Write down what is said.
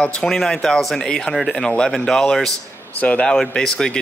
$29,811. So that would basically get